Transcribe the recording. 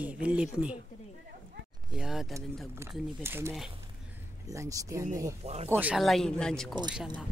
བེ་ལེབ་ནི། ཡ་ད་འབདན་ད་འགོ་བཙུགས་ནི་འབད་དོ་མས། ལན་ཆི་འདི་ཨ་ནི་ཀོ་ཤ་ལ་ཨིན། ལན་ཆི་ཀོ་ཤ་ལ།